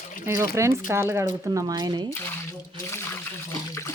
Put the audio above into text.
ఇగో friends, కాళ్ళు కడుగుతున్నాం ఆయనవి.